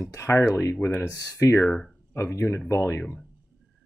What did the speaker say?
Entirely within a sphere of unit volume.